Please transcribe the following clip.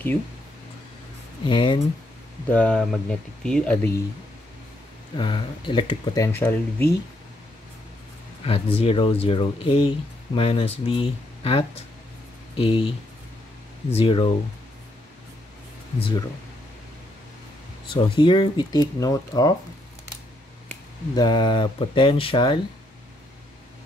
Q, and the magnetic field, the electric potential V at 0, 0 A minus V at A 0, 0. So here we take note of the potential.